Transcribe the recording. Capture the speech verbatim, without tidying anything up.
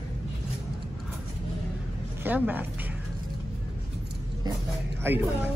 Come back. Come back. How you doing, man?